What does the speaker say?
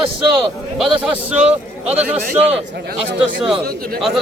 700, 700, 700, 800।